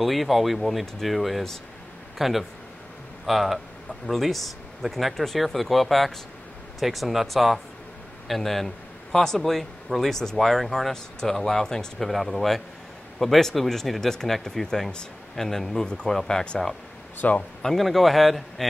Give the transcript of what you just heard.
Believe all we will need to do is kind of release the connectors here for the CoilPAKs, take some nuts off, and then possibly release this wiring harness to allow things to pivot out of the way. But basically we just need to disconnect a few things and then move the coil packs out. So I'm gonna go ahead